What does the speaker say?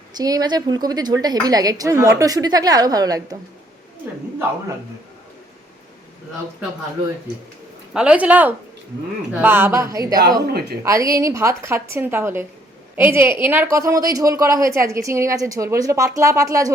চিংড়ি মাছের ফুলকপিতে ঝোলটা হেভি লাগে, একটু মটরশুঁটি থাকলে আরো ভালো লাগতো। দারুণ লাগছে। লাউটা ভালো হয়েছে। ভালো হয়েছে লাউ? বাবা, এই দেখো দারুণ হয়েছে। আজকে ইনি ভাত খাচ্ছেন তাহলে। এই যে এনার কথা মতোই ঝোল করা হয়েছে আজকে, চিংড়ি মাছের ঝোল। বলেছিল পাতলা পাতলা ঝোল।